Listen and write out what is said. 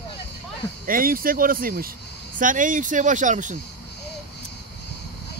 En yüksek orasıymış. Sen en yükseği başarmışsın.